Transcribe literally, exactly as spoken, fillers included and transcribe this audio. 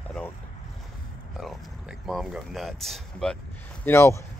I don't, I don't make mom go nuts. But, you know,